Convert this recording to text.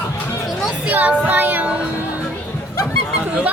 준호 씨 왔어요.